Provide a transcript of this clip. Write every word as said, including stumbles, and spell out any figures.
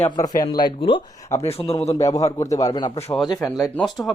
আপনার ফ্যান লাইটগুলো আপনি সুন্দর মতন ব্যবহার করতে পারবেন, আপনার সহজে ফ্যান লাইট নষ্ট হবে।